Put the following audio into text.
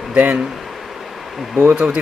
Then both of the